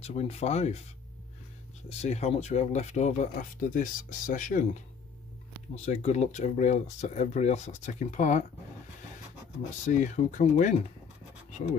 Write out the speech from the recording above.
To win 5. So let's see how much we have left over after this session. I'll say good luck to everybody else that's taking part. And let's see who can win. So we